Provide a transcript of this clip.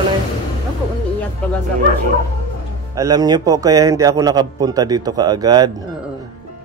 Ako umiiyak talaga. Alam niyo po kaya hindi ako nakapunta dito kaagad. Oo.